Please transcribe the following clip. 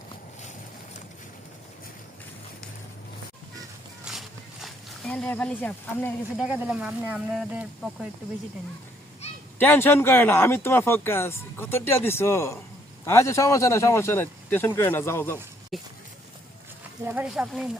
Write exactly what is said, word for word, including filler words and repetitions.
হ্যাঁ রেফারি সাহেব, আপনার কাছে টাকা দিলাম, আপনি আপনাদের পক্ষ একটু বেশি দেন। টেনশন করে না, আমি তোমার ফোকাস। কত টাকা দিছো? আচ্ছা, সমস্যা নাই, সমস্যা নাই, টেনশন করে না, যাও যাও। রেফারি সাহেব, নিন।